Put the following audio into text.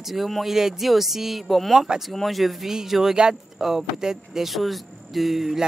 Il est dit aussi, bon, moi particulièrement, je regarde peut-être des choses de la